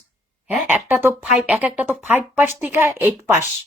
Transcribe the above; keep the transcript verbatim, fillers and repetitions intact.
হ্যাঁ, একটা তো ফাইভ, এক একটা তো ফাইভ পাস থেকে এইট পাস।